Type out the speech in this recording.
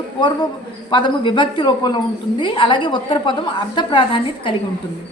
పూర్వ పదము విభక్తి రూపంలో ఉంటుంది. అలాగే ఉత్తర పదం అర్థ ప్రాధాన్యత కలిగి ఉంటుంది.